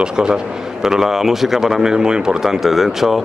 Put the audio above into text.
Dos cosas, pero la música para mí es muy importante. De hecho,